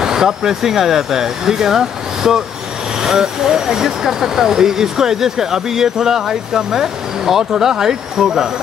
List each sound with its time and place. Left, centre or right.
0.0 s speech: centre